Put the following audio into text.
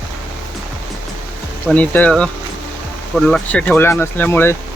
पण इथं कोण लक्ष ठेवल्या नसल्यामुळे.